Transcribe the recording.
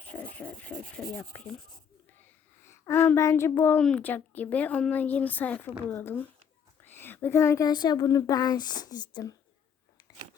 Şöyle şöyle şöyle şöyle yapayım. Ama bence bu olmayacak gibi. Ondan yeni sayfa bulalım. Bakın arkadaşlar, bunu ben çizdim.